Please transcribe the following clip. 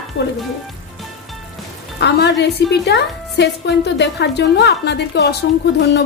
করে দেবো। আমার রেসিপিটা শেষ পর্যন্ত দেখার জন্য আপনাদেরকে অসংখ্য ধন্যবাদ।